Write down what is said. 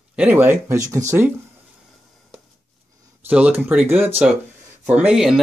Anyway, as you can see, still looking pretty good. So for me, and